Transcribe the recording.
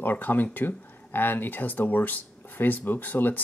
or coming to, and it has the words Facebook. So let's